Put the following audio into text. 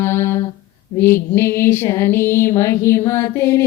విఘ్నేశ నీ మహిమ.